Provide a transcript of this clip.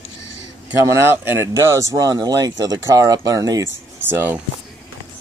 Coming out, and it does run the length of the car up underneath. So.